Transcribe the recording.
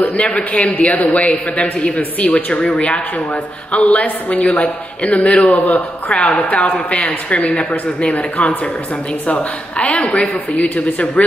It never came the other way for them to even see what your real reaction was, unless when you're like in the middle of a crowd, 1,000 fans screaming that person's name at a concert or something. So I am grateful for YouTube. It's a really